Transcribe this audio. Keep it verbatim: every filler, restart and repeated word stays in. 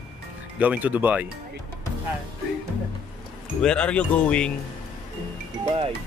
Going to Dubai. Where are you going? Dubai.